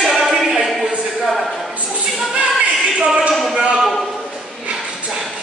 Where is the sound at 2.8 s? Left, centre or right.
Centre.